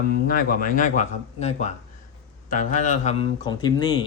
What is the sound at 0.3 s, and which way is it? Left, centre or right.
A man's voice, left.